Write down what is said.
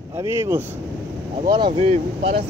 Amigos, agora veio, parece.